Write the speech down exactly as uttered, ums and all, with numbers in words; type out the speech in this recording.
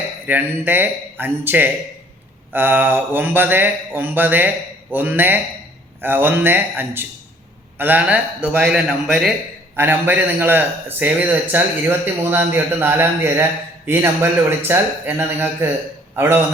രണ്ട് അഞ്ച് ആ, ഒമ്പത് ഒമ്പത് ഒന്ന് ആ, ഒന്ന് അഞ്ച്. അതാണ് ദുബായിലെ നമ്പർ. ആ നമ്പർ നിങ്ങൾ സേവ് ചെയ്ത് വെച്ചാൽ ഇരുപത്തി മൂന്നാം തീയതി തൊട്ട് നാലാം തീയതി വരെ ഈ നമ്പറിൽ വിളിച്ചാൽ എന്നെ നിങ്ങൾക്ക് അവിടെ വന്ന്.